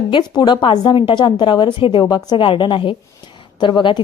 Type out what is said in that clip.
लगेच पुढं 5-10 मिनिटाच्या अंतरावरच हे देवबागचं गार्डन आहे. तर बघा.